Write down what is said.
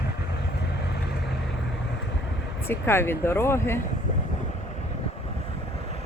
Цікаві дороги.